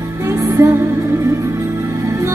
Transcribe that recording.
的手。